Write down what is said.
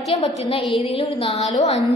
പറ്റുന്ന ഏതെങ്കിലും ഒരു നാലോ അഞ്ചോ.